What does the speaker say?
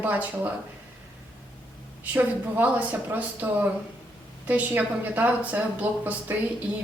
Бачила, що відбувалося, просто те, що я пам'ятаю, це блокпости і